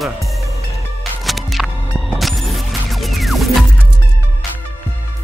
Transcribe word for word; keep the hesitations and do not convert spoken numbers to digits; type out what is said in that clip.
Да.